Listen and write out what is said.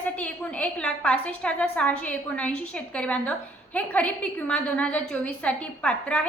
एकूण 1,65,679 शेतकरी बांधव हे खरीप पीक विमा 2024साठी पात्र आहे.